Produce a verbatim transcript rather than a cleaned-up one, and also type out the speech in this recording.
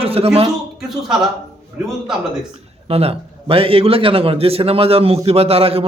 Cinema কিছু কিছু ছাড়া রিভিউ কিন্তু আমরা দেখছি। না না ভাই, এগুলো কেন করেন? যে সিনেমা যখন মুক্তি পায় তার আগে।